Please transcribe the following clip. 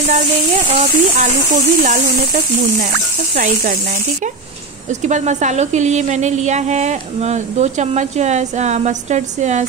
डाल देंगे और अभी आलू को भी लाल होने तक भूनना है, तो फ्राई करना है, ठीक है। उसके बाद मसालों के लिए मैंने लिया है 2 चम्मच मस्टर्ड।